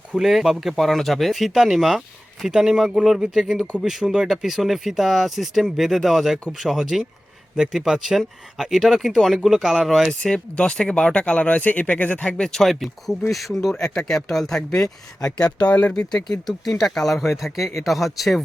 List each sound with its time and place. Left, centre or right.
0.1 s speech: centre
10.1 s speech: centre; by 12.2 s left
12.2 s speech: left
12.5 s speech: centre
15.6 s speech: left
16.3 s speech: centre